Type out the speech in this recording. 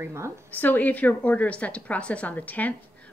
Month. So if your order is set to process on the 10th,